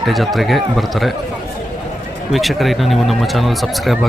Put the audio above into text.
ಜಾತ್ರೆಗೆ ಬರ್ತಾರೆ. ವೀಕ್ಷಕರೇ, ಇನ್ನು ನೀವು ನಮ್ಮ ಚಾನಲ್ ಸಬ್ಸ್ಕ್ರೈಬ್.